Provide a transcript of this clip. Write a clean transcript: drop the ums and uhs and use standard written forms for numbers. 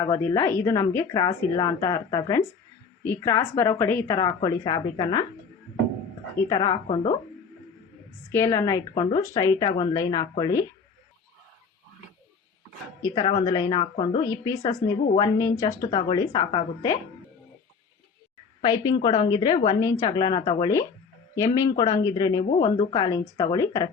ಆಗೋದಿಲ್ಲ. ಇದು ನಮಗೆ ಕ್ರಾಸ್ ಇಲ್ಲ ಅಂತ ಅರ್ಥ ಫ್ರೆಂಡ್ಸ್. ಈ ಕ್ರಾಸ್ ಬರೋ ಕಡೆ ಈ ಥರ ಹಾಕ್ಕೊಳ್ಳಿ ಫ್ಯಾಬ್ರಿಕನ್ನು. ಈ ಥರ ಹಾಕ್ಕೊಂಡು ಸ್ಕೇಲನ್ನು ಇಟ್ಕೊಂಡು ಸ್ಟ್ರೈಟಾಗಿ ಒಂದು ಲೈನ್ ಹಾಕ್ಕೊಳ್ಳಿ. ಈ ಥರ ಒಂದು ಲೈನ್ ಹಾಕ್ಕೊಂಡು ಈ ಪೀಸಸ್ ನೀವು 1 ಇಂಚಷ್ಟು ತಗೊಳ್ಳಿ, ಸಾಕಾಗುತ್ತೆ. ಪೈಪಿಂಗ್ ಕೊಡೋಂಗಿದ್ರೆ 1 ಇಂಚ್ ಅಗಲನ ತಗೊಳ್ಳಿ. ಎಮ್ಮಿಂಗ್ ಕೊಡೋಂಗಿದ್ರೆ ನೀವು 1.25 ಇಂಚ್ ತಗೊಳ್ಳಿ, ಕರೆಕ್ಟ್.